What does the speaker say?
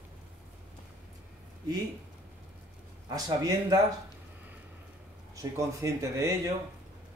Y a sabiendas, soy consciente de ello.